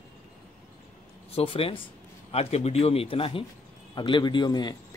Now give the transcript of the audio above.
So friends, आज के video में इतना ही। अगले वीडियो में।